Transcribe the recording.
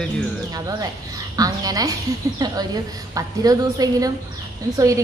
അതെ, അങ്ങനെ ഒരു 10-20 ദിവസമെങ്കിലും സ്വൈര്യം.